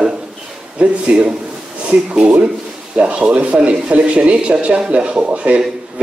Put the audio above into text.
וציר, סיכול, לאחור לפנים. חלק שני, צ'ה-צ'ה, לאחור. החל.